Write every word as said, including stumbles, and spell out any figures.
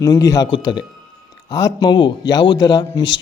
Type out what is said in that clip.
ನುಂಗಿಹಾಕುತ್ತದೆ. ಆತ್ಮವು ಯಾವುದರ ಮಿಶ್ರಣ.